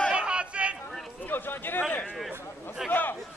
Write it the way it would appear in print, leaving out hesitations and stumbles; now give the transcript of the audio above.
Go, John, get in there. Let's go.